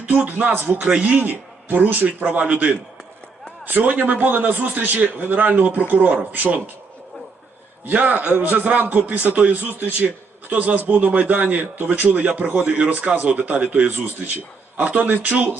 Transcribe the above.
Тут в нас в Україні порушують права людини. Сьогодні ми були на зустрічі генерального прокурора в Пшонки. Я вже зранку після тої зустрічі, хто з вас був на Майдані, то ви чули, я приходив і розказував деталі тої зустрічі. А хто не чув,